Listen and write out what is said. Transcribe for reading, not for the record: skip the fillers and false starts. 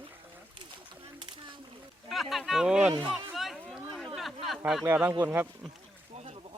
โอ้น พักแล้วทั้งคุณครับ